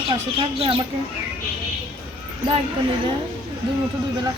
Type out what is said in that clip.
পাশে থাকবে, আমাকে দায়িত্ব নেবে, দুই মুঠো দুই বেলা।